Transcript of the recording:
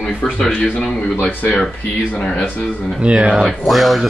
When we first started using them, we would like say our P's and our S's, and it, like they always just